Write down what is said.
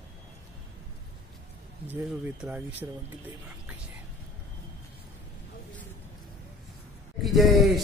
जय वीतरागी सर्वज्ञ देव आपकी जय। की जय।